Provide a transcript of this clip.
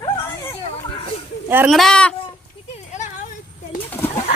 ഇറങ്ങടാ.